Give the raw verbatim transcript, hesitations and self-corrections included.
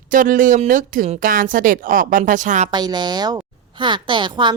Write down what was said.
จนลืมนึกถึงการเสด็จออกบรรพชาไปแล้ว หากแต่ความ